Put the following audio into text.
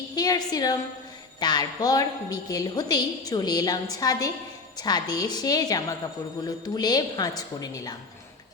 Hair serum. তারপর বিকেল হতেই চলে এলাম ছাদে। ছাদে এসে জামা কাপড়গুলো তুলে ভাঁজ করে নিলাম।